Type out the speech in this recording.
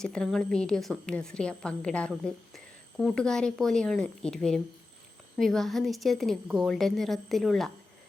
ചിത്രങ്ങളും വീഡിയോസും നസ്രിയ പങ്കിടാറുണ്ട്. കൂട്ടുകാരെ പോലെയാണ് ഇരുവരും. വിവാഹ നിശ്ചയത്തിന് ഗോൾഡൻ നിറത്തിലുള്ള.